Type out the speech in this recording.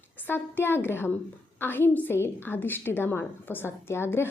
സത്യാഗ്രഹം അഹിംസയിൽ അധിഷ്ഠിതമാണ്. അപ്പോൾ സത്യാഗ്രഹം.